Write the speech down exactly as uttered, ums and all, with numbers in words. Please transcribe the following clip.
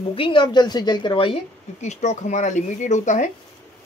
Booking आप जल्द से जल्द करवाइए क्योंकि स्टॉक हमारा लिमिटेड होता है।